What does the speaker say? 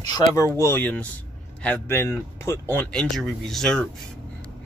Trevor Williams have been put on injury reserve.